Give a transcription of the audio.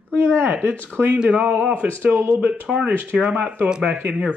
Look at that. It's cleaned it all off. It's still a little bit tarnished here. I might throw it back in here.